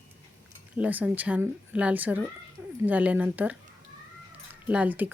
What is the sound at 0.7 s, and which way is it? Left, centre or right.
Speech, centre.